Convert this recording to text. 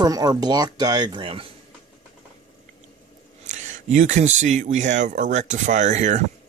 From our block diagram, you can see we have a rectifier here.